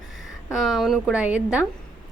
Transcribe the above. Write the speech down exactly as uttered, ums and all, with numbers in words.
ಅವನು ಕೂಡ ಎದ್ದ.